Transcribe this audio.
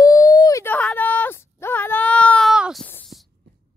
2-2, 2-2.